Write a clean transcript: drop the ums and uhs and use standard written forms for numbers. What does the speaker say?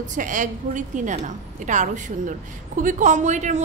হচ্ছে 1 ভরি 3 আনা। এটা আরও সুন্দর, খুবই কম ওয়েটের।